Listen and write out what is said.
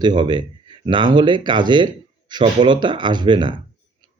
হবে, না হলে কাজের সফলতা আসবে না।